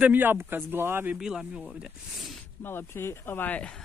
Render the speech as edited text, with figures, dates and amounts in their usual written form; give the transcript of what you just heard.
Da mi jabuka s glave, bila mi ovdje. Malo prije, ovaj,